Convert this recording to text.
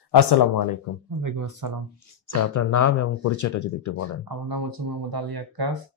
আসসালামু আলাইকুম। ওয়ালাইকুম আসসালাম। স্যার, আপনার নাম এবং পরিচয়টা যদি একটু বলেন। আমার নাম হচ্ছে মোহাম্মদ আলী আক্কাস।